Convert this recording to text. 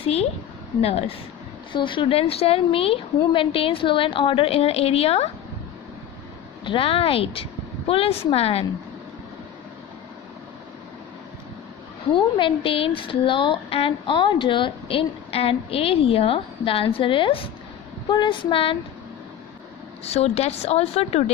C. Nurse. So students, tell me, who maintains law and order in an area? Right, policeman. Who maintains law and order in an area? The answer is policeman. So that's all for today.